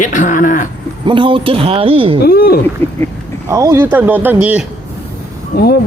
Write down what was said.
75 นะ มันเห่า 75 นี่ เออ เอาอยู่ตั้งโดนตั้งดี โอ้